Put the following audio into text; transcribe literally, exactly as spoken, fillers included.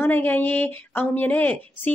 နိုင်ငံရေးအောင်မြင်တဲ့စီ